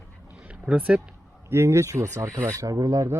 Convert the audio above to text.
Burası hep yengeç yuvası arkadaşlar. Buralarda.